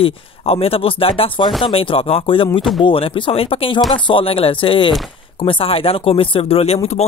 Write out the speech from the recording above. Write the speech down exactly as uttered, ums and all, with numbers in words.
Aumenta a velocidade das forjas também, tropa. É uma coisa muito boa, né? Principalmente pra quem joga solo, né, galera? Você começar a raidar no começo do servidor ali é muito bom.